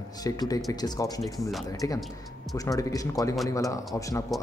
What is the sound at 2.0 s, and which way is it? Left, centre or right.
Speech, centre.